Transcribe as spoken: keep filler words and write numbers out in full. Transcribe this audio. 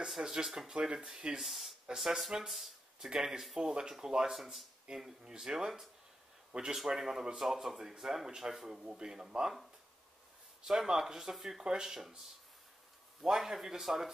Has just completed his assessments to gain his full electrical license in New Zealand. We're just waiting on the results of the exam, which hopefully will be in a month. So Marcus, just a few questions. Why have you decided